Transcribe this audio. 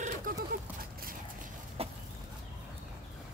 Kom, kom, kom.